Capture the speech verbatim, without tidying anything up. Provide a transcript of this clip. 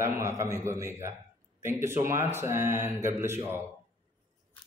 Lang mga kamigo amiga. Thank you so much and God bless you all.